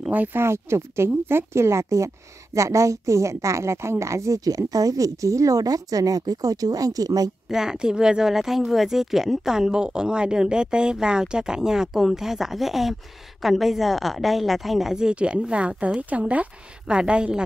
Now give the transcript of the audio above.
Wifi trục chính rất chi là tiện. Dạ đây thì hiện tại là Thanh đã di chuyển tới vị trí lô đất rồi nè quý cô chú anh chị mình. Dạ thì vừa rồi là Thanh vừa di chuyển toàn bộ ở ngoài đường DT vào cho cả nhà cùng theo dõi với em. Còn bây giờ ở đây là Thanh đã di chuyển vào tới trong đất và đây là.